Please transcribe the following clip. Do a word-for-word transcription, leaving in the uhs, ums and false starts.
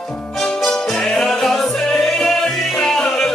Era da sera.